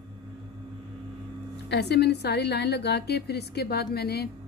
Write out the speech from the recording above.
ऐसे मैंने सारी लाइन लगा के फिर इसके बाद मैंने।